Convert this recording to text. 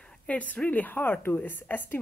It's really hard to estimate.